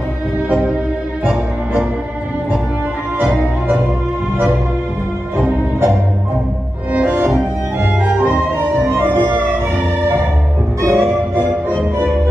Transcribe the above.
(no speech)